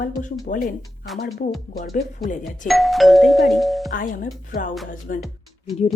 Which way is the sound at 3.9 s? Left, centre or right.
Left.